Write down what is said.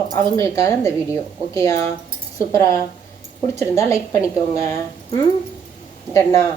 அவங்களுக்காக இந்த வீடியோ. ஓகேயா? சூப்பராக பிடிச்சிருந்தா லைக் பண்ணிக்கோங்க. டன்னா.